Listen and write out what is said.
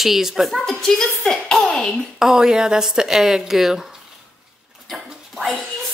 Cheese, but it's not the cheese, it's the egg. Oh yeah, that's the egg goo.